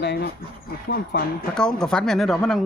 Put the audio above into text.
ใดเนาะความฝัน แต่เก่ามันก็ฝันแม่นอยู่ดอกมันนั่ง